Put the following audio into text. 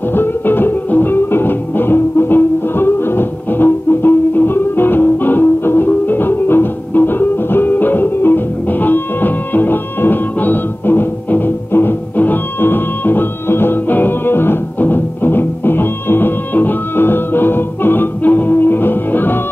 (no speech)